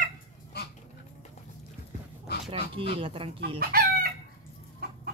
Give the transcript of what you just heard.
Tranquila, tranquila.